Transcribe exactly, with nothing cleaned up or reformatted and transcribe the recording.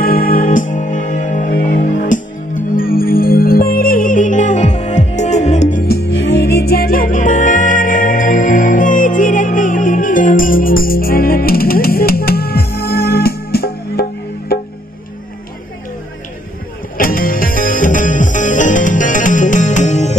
बड़ी दिना बाद अलग हाय रे जनम पारा, कई जिरती दुनिया में अलग खुश पारा।